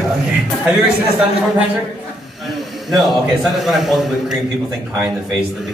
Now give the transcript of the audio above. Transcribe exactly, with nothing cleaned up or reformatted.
Okay. Have you ever seen this done before, Patrick? No. Okay. Sometimes when I pull the whipped cream, people think pie in the face.